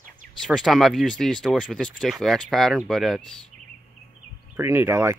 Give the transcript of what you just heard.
It's the first time I've used these doors with this particular X pattern, but it's pretty neat. I like